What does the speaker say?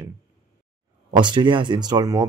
Australia has installed more